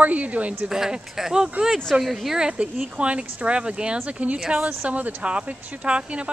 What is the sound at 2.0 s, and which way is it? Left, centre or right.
Speech, centre.